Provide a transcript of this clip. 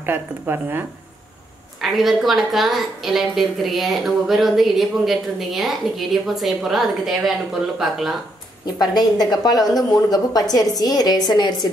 இருக்குது பாருங்கள். அனைவருக்கும் வணக்கம். எல்லாம் எப்படி இருக்கிறீங்க? நம்ம பேர் வந்து இடியப்பம் கேட்டிருந்தீங்க. இன்னைக்கு இடியப்பம் செய்ய போகிறோம். அதுக்கு தேவையான பொருள் பார்க்கலாம். இங்கே பாருங்க, இந்த கப்பால் வந்து 3 கப்பு பச்சை அரிசி, ரேஷன் அரிசி.